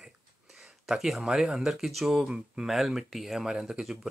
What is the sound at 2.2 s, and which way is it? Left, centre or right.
Speech, right.